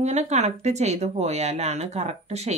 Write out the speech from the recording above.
ഇങ്ങനെ കണക്ട് ചെയ്ത് പോയാലാണ് കറക്റ്റ്.